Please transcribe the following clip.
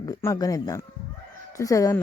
మగ్గనిద్దాం. చూసారు కదా.